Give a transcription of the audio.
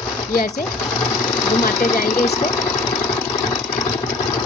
ये ऐसे घुमाते जाएंगे इसको।